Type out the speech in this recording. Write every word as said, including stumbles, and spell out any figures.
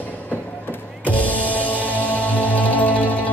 (no speech)